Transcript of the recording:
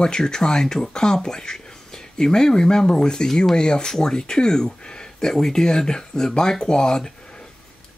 What you're trying to accomplish. You may remember with the UAF 42 that we did the biquad.